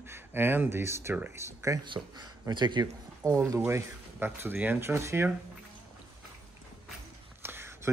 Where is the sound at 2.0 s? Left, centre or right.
Right.